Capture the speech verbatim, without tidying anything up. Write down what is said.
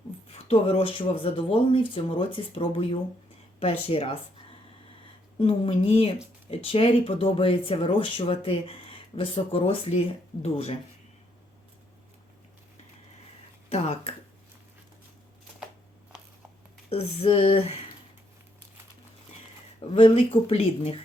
Хто вирощував, задоволений, в цьому році спробую перший раз. Ну, мені чері подобається вирощувати високорослі дуже. Так, з великоплідних.